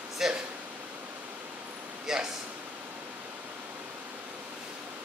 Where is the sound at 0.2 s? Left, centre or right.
Centre.